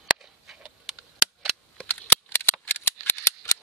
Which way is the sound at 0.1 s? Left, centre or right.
Centre.